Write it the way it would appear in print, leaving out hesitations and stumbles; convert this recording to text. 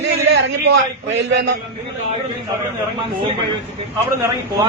ഇതിലെ ഇറങ്ങിപ്പോവാ റെയിൽവേന്ന്. അവിടെ നിന്ന് ഇറങ്ങി.